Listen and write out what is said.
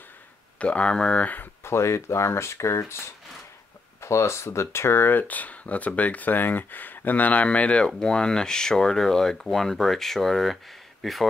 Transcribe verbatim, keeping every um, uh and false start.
The armor plate, the armor skirts, plus the turret, that's a big thing. And then I made it one shorter, like one brick shorter. Before.